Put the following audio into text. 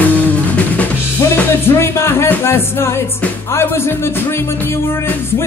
Well, in the dream I had last night, I was in the dream and you were in it.